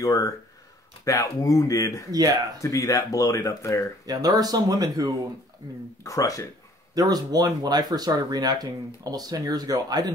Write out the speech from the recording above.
You're that wounded to be that bloated up there. Yeah, and there are some women who, I mean, crush it. There was one when I first started reenacting almost 10 years ago.